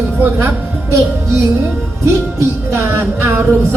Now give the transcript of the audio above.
คนครับ เด็กหญิงทิติการอารมณ์